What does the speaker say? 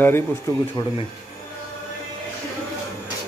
रही पुष्टू को छोड़ने।